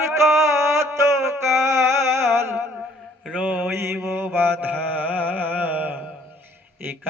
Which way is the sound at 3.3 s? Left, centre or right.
Right.